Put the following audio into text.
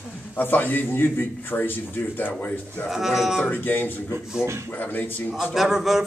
I thought even you'd be crazy to do it that way after winning 30 games and go have an 8 season. I've never voted.